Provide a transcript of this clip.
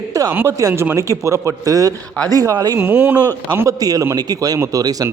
8:55 மணிக்கு புறப்பட்டு அதிகாலை 3:57 மணிக்கு கோயம்புத்தூரை சென்று.